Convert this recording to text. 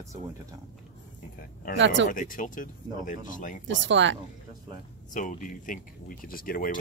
It's the winter time. Okay. Are they tilted? Or are they just laying flat? Just flat. No, just flat. So do you think we could just get away with